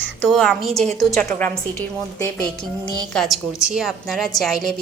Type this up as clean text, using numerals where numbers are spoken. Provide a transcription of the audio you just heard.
তো আমি যেহেতু চট্টগ্রাম সিটির মধ্যে বেকিং নিয়ে কাজ করছি, আপনারা চাইলে।